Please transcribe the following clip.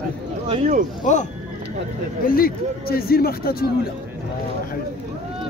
أيوب. قال لك تزين ما خطاتو الأولى.